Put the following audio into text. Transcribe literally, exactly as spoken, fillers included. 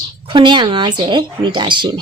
ကိုးရာ့ငါးဆယ်မီတာရှိမယ်။